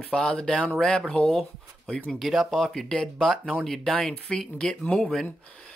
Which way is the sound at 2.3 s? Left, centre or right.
Centre.